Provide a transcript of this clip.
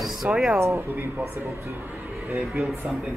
所有 It will be impossible to build something.